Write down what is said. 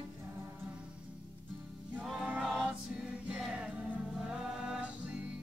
You're altogether lovely.